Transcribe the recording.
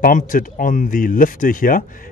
Bumped it on the lifter here.